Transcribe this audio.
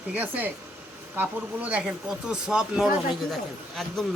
ঠিক আছে? কাপড়গুলো দেখেন কত সফট নরম, এই যে দেখেন একদম।